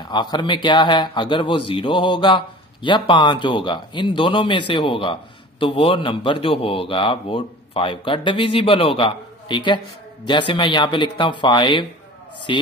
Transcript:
आखिर में क्या है, अगर वो 0 होगा या 5 होगा, इन दोनों में से होगा तो वो नंबर जो होगा वो 5 का डिविजिबल होगा। ठीक है, जैसे मैं यहां पे लिखता हूं 5 6।